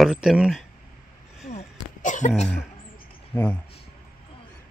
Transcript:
가루 때문에.